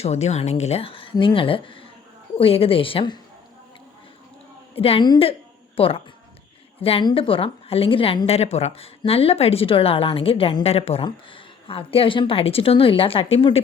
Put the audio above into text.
ചോദ്യമാണെങ്കിൽ നിങ്ങൾ ഏകദേശം രണ്ട് പുറം അല്ലെങ്കിൽ രണ്ടര പുറം, നല്ല പഠിച്ചിട്ടുള്ള ആളാണെങ്കിൽ രണ്ടര പുറം, അത്യാവശ്യം പഠിച്ചിട്ടൊന്നുമില്ല തട്ടിമുട്ടി.